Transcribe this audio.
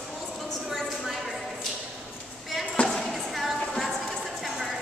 Schools, bookstores, and libraries. Banned Books Week is held the last week of September.